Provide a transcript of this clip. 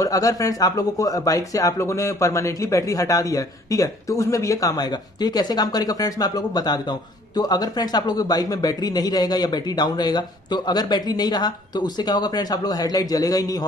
और अगर फ्रेंड्स आप लोगों को बाइक से आप लोगों ने परमानेंटली बैटरी हटा दिया है, ठीक है, तो उसमें भी ये काम आएगा। तो ये कैसे काम करेगा फ्रेंड्स, मैं आप लोगों को बता देता हूँ। तो अगर फ्रेंड्स आप लोगों की बाइक में बैटरी नहीं रहेगा या बैटरी डाउन रहेगा, तो अगर बैटरी नहीं रहा तो उससे क्या होगा फ्रेंड्स, आप लोग हेडलाइट जलेगा ही नहीं।